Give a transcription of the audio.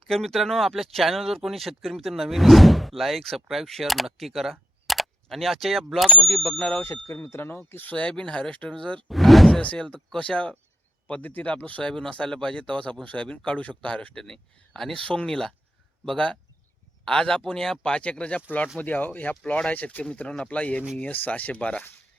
शेतकरी मित्रांनो, आपल्या चॅनलवर कोणी शेतकरी मित्र नवीन असेल, like, subscribe, share नक्की करा. आणि आजच्या या ब्लॉगमध्ये बघणार आहोत शेतकरी मित्रांनो की सोयाबीन हार्वेस्टर जर काढायचं असेल तर कशा पद्धतीने आपलं सोयाबीन असायला पाहिजे, तेव्हाच आपण सोयाबीन काढू शकतो हार्वेस्टरने. आणि सोंगणीला बघा, आज आपण या 5 एकराच्या प्लॉटमध्ये आहोत. ह्या प्लॉट आहे शेतकरी मित्रांनो आपला MUS 612.